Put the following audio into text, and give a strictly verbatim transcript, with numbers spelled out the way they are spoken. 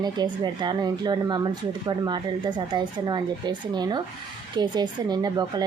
Case పెడతాను. ఇంట్లో మమ్మల్ని సూటిపోటి మాటలతో సతాయిస్తున్నావు అని చెప్పేసి నేను కేసు వేస్తే నిన్న బొక్కల.